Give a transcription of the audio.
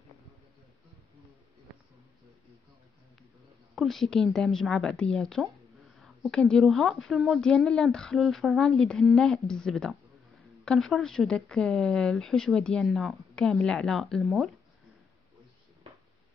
كلشي كيندمج مع بعضياته، وكنديروها في ال moule ديالنا اللي ندخلو للفران اللي دهناه بالزبده. كنفرشوا داك الحشوه ديالنا كاملة على ال moule.